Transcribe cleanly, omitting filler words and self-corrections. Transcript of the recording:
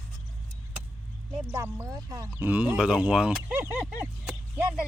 เล็บดำเมื่อค่ะ อืมบ่ต้องห่วง ย่านแต่